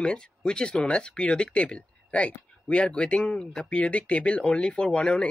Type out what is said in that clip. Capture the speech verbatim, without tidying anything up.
Which is known as periodic table, right? We are getting the periodic table only for one.